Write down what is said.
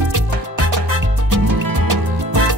(no speech)